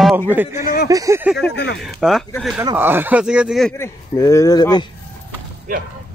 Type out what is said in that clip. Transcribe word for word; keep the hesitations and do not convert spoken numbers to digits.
Grabe. Ha? Ah, sige, sige. Sige, sige.